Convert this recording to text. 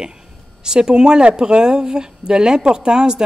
C'est pour moi la preuve de l'importance.